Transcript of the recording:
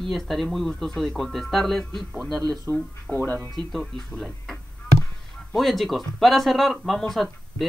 Y estaré muy gustoso de contestarles y ponerles su corazoncito y su like. Muy bien, chicos, para cerrar vamos a ver.